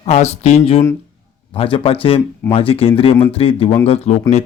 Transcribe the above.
आज 3 जून भाजपाचे माजी केंद्रीय मंत्री दिवंगत लोकनेते.